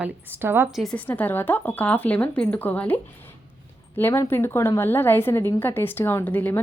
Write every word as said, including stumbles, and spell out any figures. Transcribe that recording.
Stove off చేసేసిన తర్వాత ఒక హాఫ్ లెమన్ పిండుకోవాలి. లెమన్ పిండుకోవడం వల్ల రైస్ అనేది ఇంకా టేస్ట్గా ఉంటుంది. లెమన్.